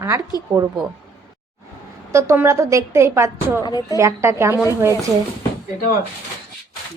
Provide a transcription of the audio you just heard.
আর কি করব। তো তোমরা তো দেখতেই পাচ্ছ ব্যাগটা কেমন হয়েছে। এটাও।